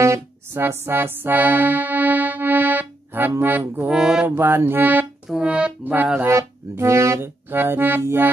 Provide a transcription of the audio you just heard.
सा सा सा। हम गोर बानी तू बड़ा ढेर करिया।